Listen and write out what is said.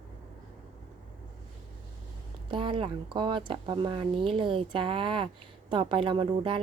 ด้านหลังก็จะประมาณนี้เลยจ้า ต่อไปเรามาดูด้าน